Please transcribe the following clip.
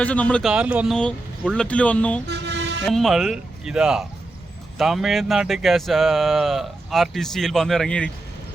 നമ്മൾ കാറിൽ വന്നു, ബുള്ളറ്റിൽ വന്നു. നമ്മൾ ഇതാ തമിഴ്നാട് KSRTCയിൽ വന്നിറങ്ങി.